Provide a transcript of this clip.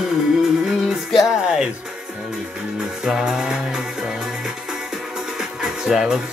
Skies. Fly, fly. Zij wat.